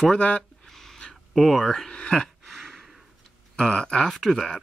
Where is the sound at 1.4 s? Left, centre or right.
Centre.